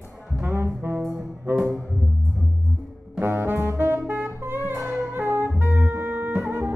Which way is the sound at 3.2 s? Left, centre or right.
Right.